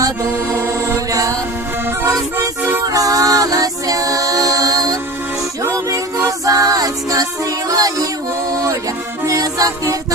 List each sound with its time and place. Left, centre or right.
0.6 s chant: right
2.0 s music: right
9.2 s music: right